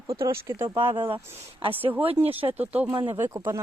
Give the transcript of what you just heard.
Потрошки додавала. А сьогодні ще тут у мене викопана.